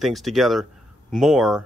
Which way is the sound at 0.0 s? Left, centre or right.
Centre.